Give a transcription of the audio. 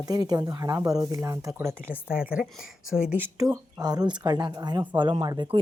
ಯಾವುದೇ ರೀತಿಯ ಒಂದು ಹಣ ಬರೋದಿಲ್ಲ ಅಂತ ಕೂಡ ತಿಳಿಸ್ತಾ ಇದ್ದಾರೆ. ಸೊ ಇದಿಷ್ಟು ರೂಲ್ಸ್ಗಳನ್ನ ಏನೋ ಫಾಲೋ ಮಾಡಬೇಕು.